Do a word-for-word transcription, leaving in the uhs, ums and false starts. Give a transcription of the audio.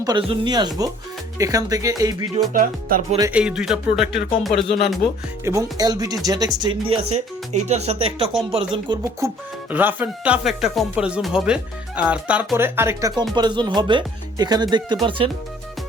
Comparison নিয়ে আসবো এখান থেকে এই ভিডিওটা, তারপরে এই দুইটা প্রোডাক্টের কম্পারিজন আনবো এবং এলবিটি জেটেক্স টেন আছে, এইটার সাথে একটা কম্পারিজন করব। খুব rough and tough একটা কম্পারিজন হবে। আর তারপরে আরেকটা কম্পারিজন হবে, এখানে দেখতে পাচ্ছেন।